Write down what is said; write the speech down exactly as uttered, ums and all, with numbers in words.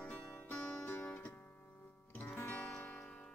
(no speech)